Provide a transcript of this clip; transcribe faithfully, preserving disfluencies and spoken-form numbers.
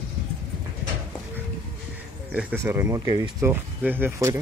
Este es el remolque visto desde afuera.